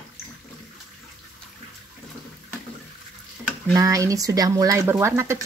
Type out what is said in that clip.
Nah, ini sudah mulai berwarna.